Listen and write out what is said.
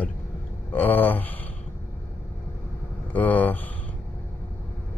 Ugh. Ugh.